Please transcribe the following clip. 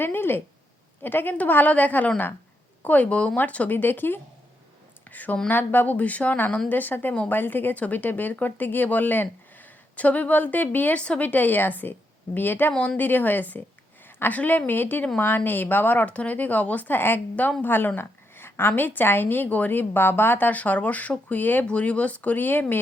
নিলে? এটা কিন্তু ভালো দেখালো না। কই বৌমার ছবি দেখি। সোমনাথবাবু ভীষণ আনন্দের সাথে মোবাইল থেকে ছবিটা বের করতে গিয়ে বললেন, ছবি বলতে বিয়ের ছবিটাই আছে। বিয়েটা মন্দিরে হয়েছে। আসলে মেয়েটির মা নেই, বাবার অর্থনৈতিক অবস্থা একদম ভালো না। আমি চাইনি গরিব বাবা তার সর্বস্ব খুইয়ে ভুরিভোজ করিয়ে।